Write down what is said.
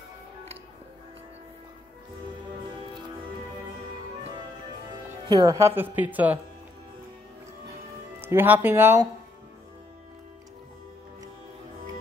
Here, have this pizza. You happy now?